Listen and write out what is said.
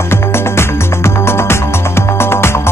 (no speech)